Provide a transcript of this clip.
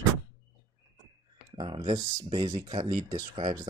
Now, this basically describes